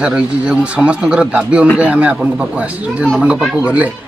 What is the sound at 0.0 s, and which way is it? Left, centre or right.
Speech, centre.